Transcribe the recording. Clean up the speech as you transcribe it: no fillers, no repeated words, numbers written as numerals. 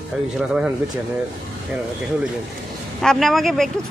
আপনি আমাকে একটু।